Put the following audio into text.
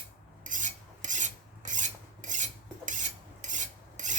(no speech)